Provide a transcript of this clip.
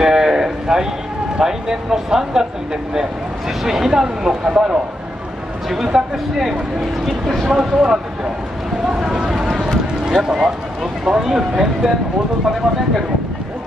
来年の3月にですね、自主避難の方の住宅支援を打ち切ってしまうそうなんですよ。皆さんはそのニュース全然報道されませんけども。